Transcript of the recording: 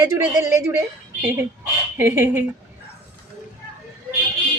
লেজুড়ে দে, লেজুড়ে।